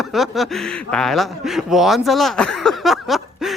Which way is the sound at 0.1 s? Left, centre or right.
Centre.